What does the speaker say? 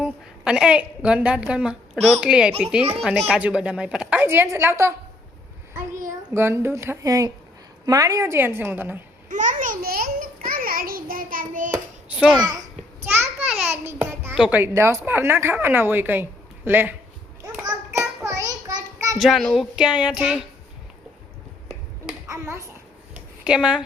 અને એ ગંદાટ ઘરમાં રોટલી આપી હતી અને કાજુ બદામ આપ્યા હતા. આ જીએનસી લાવતો ગંદુ થાય અહીં માર્યો જીએનસી હું તને. મમ્મી, બેન કાના દીધા હતા બે. શું? ચાર કાના દીધા હતા. તો કઈ 10-12 ના ખાવાના હોય કઈ? લે. જાન ઉગ ક્યાં અહીંયાથી? કેમાં?